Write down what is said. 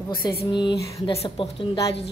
Vocês me dessem essa oportunidade de